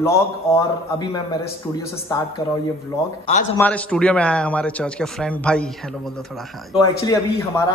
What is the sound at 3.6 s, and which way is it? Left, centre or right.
A man's voice, centre.